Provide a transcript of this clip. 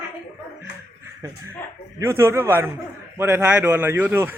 YouTube ด้วยบัดบ่ได้ถ่ายโดนละ YouTube